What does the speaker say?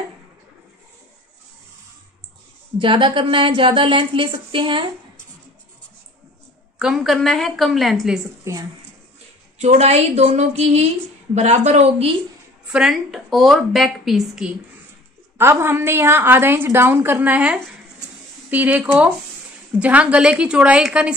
ज्यादा करना है ज्यादा लेंथ ले सकते हैं, कम करना है कम लेंथ ले सकते हैं। चौड़ाई दोनों की ही बराबर होगी, फ्रंट और बैक पीस की। अब हमने यहाँ आधा इंच डाउन करना है तीरे को, जहां गले की चौड़ाई का।